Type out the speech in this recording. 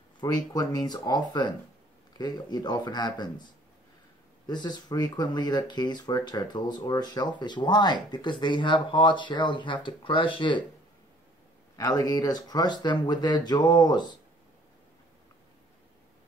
Frequent means often. Okay, it often happens. This is frequently the case for turtles or shellfish. Why? Because they have hard shell, you have to crush it. Alligators crush them with their jaws.